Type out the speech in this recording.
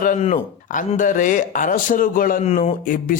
ಅಂದರೆ ಅರಸರುಗಳನ್ನು ಎಬ್ಬಿಸಿ.